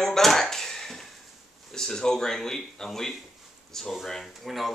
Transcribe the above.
We're back. This is Wholegrain Wheat. I'm Wheat. It's whole grain. We know.